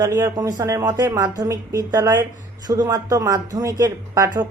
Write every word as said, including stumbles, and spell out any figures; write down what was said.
কমিশনের মতে মাধ্যমিক বিদ্যালয়ের শুধুমাত্র মাধ্যমিকের পাঠ্য।